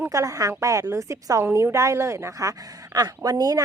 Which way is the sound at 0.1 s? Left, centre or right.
Right.